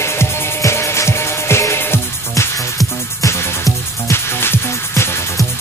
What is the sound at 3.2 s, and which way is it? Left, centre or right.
Music, left.